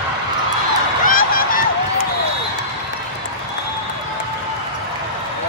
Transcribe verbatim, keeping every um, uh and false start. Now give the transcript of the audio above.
(no speech)